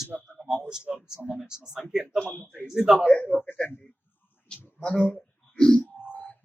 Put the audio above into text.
వ్యాప్తంగా మావోయిస్టులకు సంబంధించిన సంఖ్య ఎంతమంది ఉంటే ఎన్ని దళాలు? ఒకటండి, మనం.